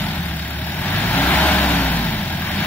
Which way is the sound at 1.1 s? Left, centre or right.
Left.